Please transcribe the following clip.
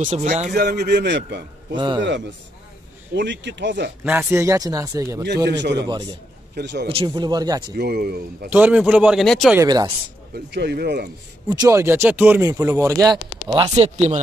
Bo'lsa bo'ladimi? 8,5 ga bermayapman. Posta beramiz. 12 toza. Nasiyagachi, nasiyaga bir 4000 puli borga. Kelishaveramiz. 3000 puli borgachi. Yo'q. 4000 puli borga necha oyga berasiz? Bir 3 oyga bera olamiz. 3 oygacha 4000 puli borga Lacetti mana.